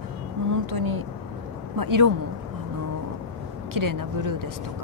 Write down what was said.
本当に、色も綺麗なブルーですとか。